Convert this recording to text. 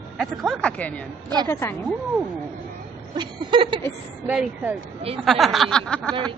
That's a Colca Canyon. Colca Canyon. Ooh. It's very healthy. It's very, very.